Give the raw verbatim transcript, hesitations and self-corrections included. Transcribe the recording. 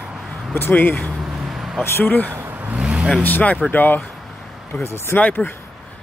Between a shooter and a sniper, dog, because a sniper